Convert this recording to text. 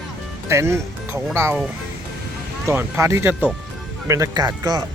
เต็นท์ของเรา ก่อนพระอาทิตย์จะตกบรรยากาศก็